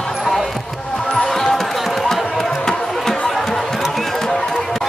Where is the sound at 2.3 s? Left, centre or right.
Centre.